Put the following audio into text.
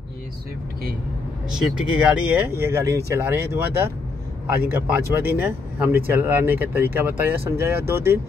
ये स्विफ्ट की गाड़ी है, ये गाड़ी चला रहे हैं धुआंधार। आज इनका पांचवा दिन है। हमने चलाने का तरीका बताया, समझाया 2 दिन।